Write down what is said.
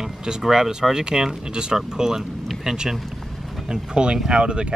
Just grab it as hard as you can and just start pulling and pinching and pulling out of the